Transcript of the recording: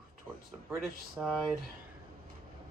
Towards the British side.